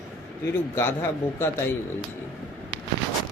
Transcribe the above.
তুই একটু গাধা বোকা তাই বলছি।